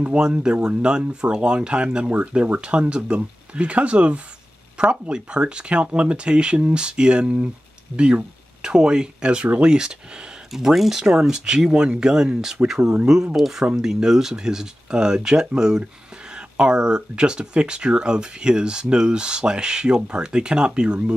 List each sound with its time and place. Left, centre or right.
0.0 s speech: right
10.5 s speech: centre